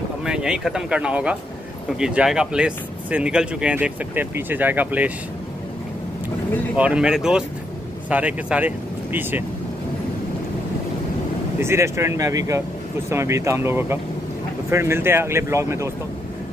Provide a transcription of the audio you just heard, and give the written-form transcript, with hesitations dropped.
अब मैं यहीं ख़त्म करना होगा क्योंकि जायका प्लेस से निकल चुके हैं, देख सकते हैं पीछे जायका प्लेस और मेरे दोस्त सारे के सारे पीछे। इसी रेस्टोरेंट में अभी का कुछ समय बीता हम लोगों का। तो फिर मिलते हैं अगले ब्लॉग में दोस्तों।